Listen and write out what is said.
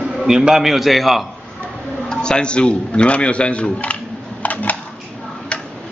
你们班没有这一号，35，你们班没有35。